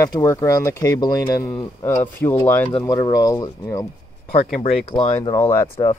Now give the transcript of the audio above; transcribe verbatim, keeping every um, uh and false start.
Have to work around the cabling and uh, fuel lines and whatever all, you know, parking brake lines and all that stuff.